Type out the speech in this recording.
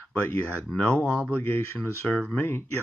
But you had no obligation to serve me.